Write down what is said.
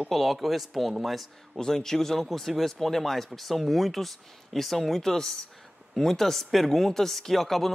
Eu coloco, eu respondo, mas os antigos eu não consigo responder mais, porque são muitos e são muitas, muitas perguntas que eu acabo não.